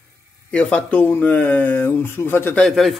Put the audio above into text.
E ho fatto un sugo, faccio tagliatelle.